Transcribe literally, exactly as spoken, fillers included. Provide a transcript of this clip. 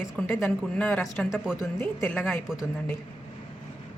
వేసుకుంటే దానికి ఉన్న రస్ట్ అంతా పోతుంది, తెల్లగా అయిపోతుందండి.